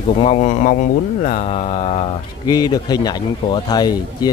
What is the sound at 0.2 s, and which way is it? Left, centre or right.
Speech, left.